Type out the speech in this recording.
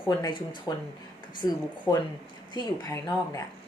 คนในชุมชนกับสื่อบุคคลที่อยู่ภายนอกเนี่ย